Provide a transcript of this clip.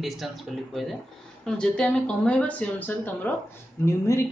Distance ବୋଲି କୁହାଯାଏ। ତେଣୁ ଯେତେ ଆମେ କମେଇବା, ସେ ଅନୁସାରେ ତମର ନ୍ୟୁମେରିକ।